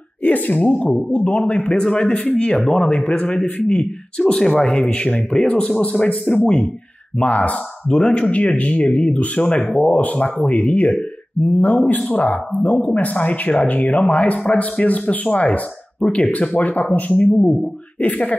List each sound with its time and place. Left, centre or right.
0.2 s speech: left
4.2 s speech: centre
4.8 s speech: left
6.3 s speech: left